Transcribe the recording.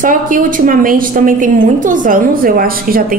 Só que ultimamente também tem muitos anos, eu acho que já tem